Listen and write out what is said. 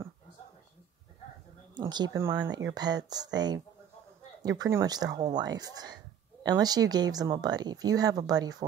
And keep in mind that your pets, you're pretty much their whole life. Unless you gave them a buddy. If you have a buddy for